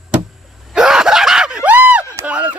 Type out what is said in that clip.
Panalo si